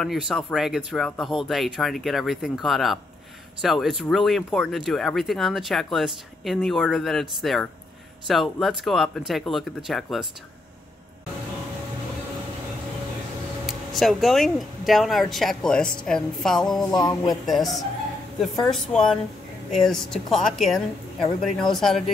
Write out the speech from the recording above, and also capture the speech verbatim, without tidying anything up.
Yourself ragged throughout the whole day trying to get everything caught up. So it's really important to do everything on the checklist in the order that it's there. So let's go up and take a look at the checklist. So going down our checklist and follow along with this, the first one is to clock in. Everybody knows how to do